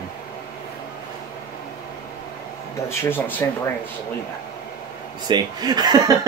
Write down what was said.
That she was on the same brand as Zelina. See?